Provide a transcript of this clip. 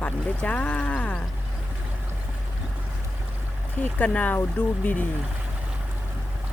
ฝันด้วยจ้า ที่กะนาวดูมิดี